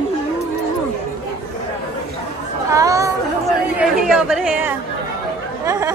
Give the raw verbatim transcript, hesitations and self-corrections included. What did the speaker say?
Oh, he over here.